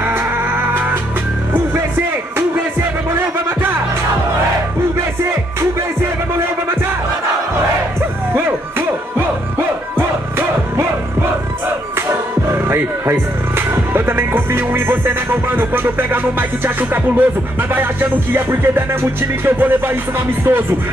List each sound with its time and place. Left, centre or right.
0.4 s music: right
2.8 s music: right
8.3 s music: right
12.1 s speech: right
18.3 s music: right